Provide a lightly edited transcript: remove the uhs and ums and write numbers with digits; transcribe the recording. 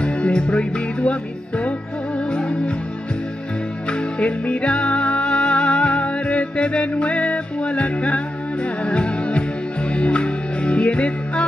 Le he prohibido a mis ojos el mirarte de nuevo a la cara. Tienes.